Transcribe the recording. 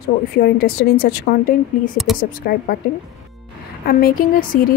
So if you are interested in such content, please hit the subscribe button. I'm making a series.